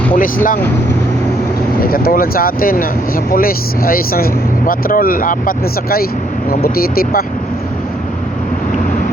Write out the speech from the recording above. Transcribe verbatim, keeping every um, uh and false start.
Pulis lang. Eh, katulad sa atin, isang pulis ay isang patrol, apat na sakay, mga butiti pa.